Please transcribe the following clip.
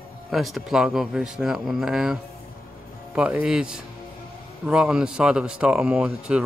That's the plug, obviously, that one there. But it is right on the side of the starter motor to the